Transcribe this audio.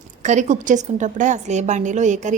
Curry cook చేసుకునేటప్పుడే అసలు ఏ బండిలో ఏ curry.